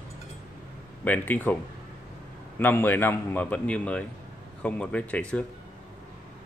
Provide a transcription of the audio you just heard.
Bền kinh khủng, 5-10 năm mà vẫn như mới, không một vết chảy xước.